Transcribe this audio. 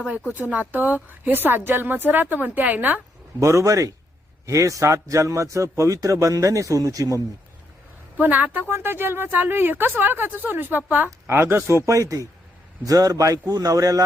बायकोचं नातं हे सात जन्माचं राहतं म्हणते आहे ना? बरोबर आहे. हे सात जन्माचं पवित्र बंधन आहे सोनूची मम्मी. पण आता कोणता जन्म चालू आहे हे कसं ओळखायचं सोनूश बाप्पा? अगं, सोपं आहे ते. जर बायको नवऱ्याला.